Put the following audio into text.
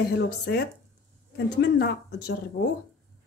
سهل وبسيط، كنتمنى تجربوه.